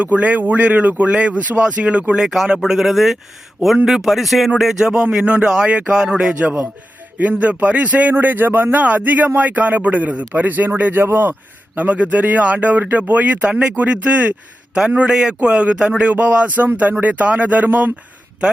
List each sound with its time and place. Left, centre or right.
0.0 s speech: right
1.1 s speech: centre
2.2 s a man's voice: centre
5.1 s a man's voice: right
7.2 s speech: right
11.0 s a man's voice: right
11.8 s a man's voice: right
16.1 s speech: right